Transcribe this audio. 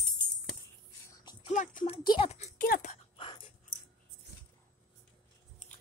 Come on, come on, get up, get up.